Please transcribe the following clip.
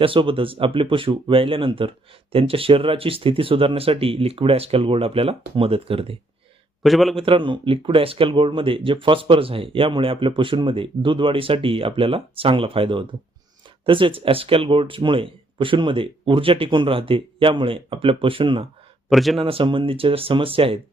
त्यासोबतच आपले पशु व्यायल्यानंतर त्यांच्या शरीराची स्थिती सुधारण्यासाठी लिक्विड ॲस्कॅल गोल्ड आपल्याला मदत करते. पशुपालक मित्रांनो, लिक्विड ॲस्कॅल गोल्डमध्ये जे फॉस्फरस आहे, यामुळे आपल्या पशूंमध्ये दूधवाढीसाठी आपल्याला चांगला फायदा होतो. तसेच ॲस्कॅल गोल्डमुळे पशूंमध्ये ऊर्जा टिकून राहते. यामुळे आपल्या पशूंना प्रजननासंबंधीच्या ज्या समस्या आहेत.